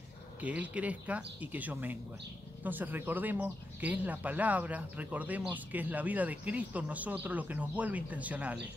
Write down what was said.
Que Él crezca y que yo mengüe. Entonces recordemos que es la palabra, recordemos que es la vida de Cristo en nosotros lo que nos vuelve intencionales.